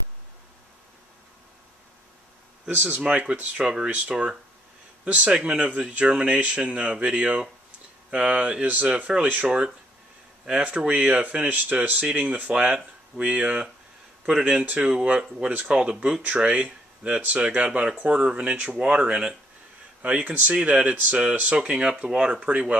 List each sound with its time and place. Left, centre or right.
2.7 s speech: right
3.0 s speech: centre
20.0 s speech: right